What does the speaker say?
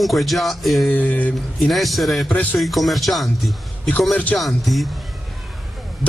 Comunque già in essere presso i commercianti. I commercianti.